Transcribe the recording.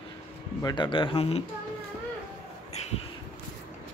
But अगर हम।